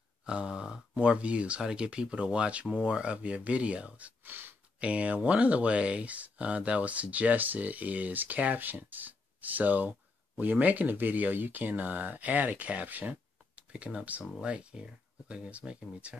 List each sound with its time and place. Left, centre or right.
0.2 s speech: centre
4.3 s a sound: right
4.7 s speech: right